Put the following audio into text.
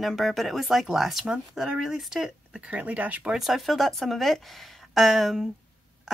Number, but it was like last month that I released it, the currently dashboard. So I filled out some of it. I